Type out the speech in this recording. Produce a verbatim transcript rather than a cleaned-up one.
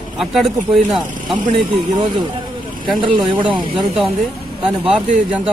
అట్టడుకు పోయిన కంపెనీకి ఈరోజు టెండర్లు ఇవ్వడం జరుగుతూ ఉంది. దాన్ని భారతీయ జనతా.